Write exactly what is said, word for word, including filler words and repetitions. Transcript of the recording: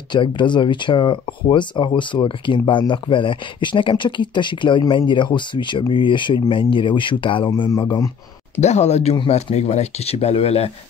Brozovicshoz, ahol szolgaként bánnak vele, és nekem csak itt esik le, hogy mennyire hosszú is a mű, és hogy mennyire is utálom önmagam. De haladjunk, mert még van egy kicsi belőle.